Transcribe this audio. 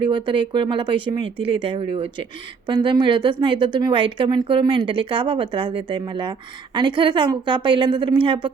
Video तर एक वेळ मला पैसे मिळतील त्या व्हिडिओचे, पण जर मिळतच नाही तर तुम्ही वाईट कमेंट करून मेंटली का बाबा त्रास देताय मला? आणि खरं सांगू का, पहिल्यांदा तर मी ह्या.